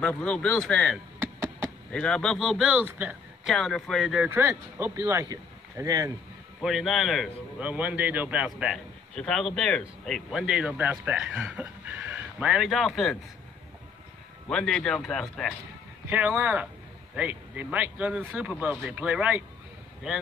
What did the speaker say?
Buffalo Bills fan. They got a Buffalo Bills calendar for you there, Trent. Hope you like it. And then 49ers, well, one day they'll bounce back. Chicago Bears, hey, one day they'll bounce back. Miami Dolphins, one day they'll bounce back. Carolina, hey, they might go to the Super Bowl if they play right.